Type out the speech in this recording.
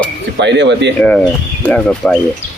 สิไปเด้อว่าติ เออ แล้วก็ไป